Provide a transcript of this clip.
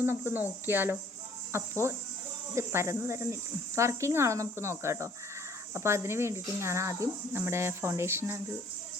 നമുക്ക് നോക്കിയാലോ. അപ്പോൾ ഇത് പരന്ന് പരന്നിരിക്കും, വർക്കിംഗ് ആണോ നമുക്ക് നോക്കാം കേട്ടോ. അപ്പോൾ അതിന് വേണ്ടിയിട്ട് ഞാൻ ആദ്യം നമ്മുടെ ഫൗണ്ടേഷൻ അത്.